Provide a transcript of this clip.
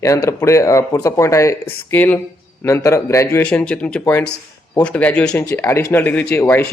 यानंतर पुढे पुढचा पॉईंट आहे स्केल, नंतर ग्रॅज्युएशनचे तुमचे पॉईंट्स, पोस्ट ग्रॅज्युएशनचे, ॲडिशनल डिग्रीचे, YC.